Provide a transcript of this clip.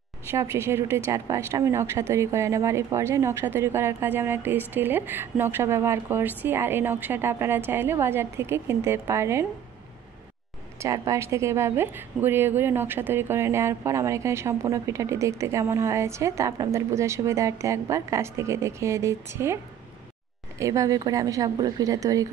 সবশেষে রুটির চারপাশটা আমি নকশা তৈরি করে নেব। আর এই পর্যায়ে নকশা তৈরি করার কাজে আমরা একটা স্টিলের নকশা ব্যবহার করছি। আর এই নকশাটা আপনারা চাইলে বাজার থেকে কিনতে পারেন। চারপাশ থেকে এভাবে ঘুরিয়ে ঘুরিয়ে নকশা তৈরি করে নেওয়ার পর আমার এখানে সম্পূর্ণ পিঠাটি দেখতে কেমন হয়েছে তা আপনাদের বোঝার সুবিধার্থে একবার কাছ থেকে দেখিয়ে দিচ্ছি। এভাবে করে আমি সবগুলো পিঠা তৈরি।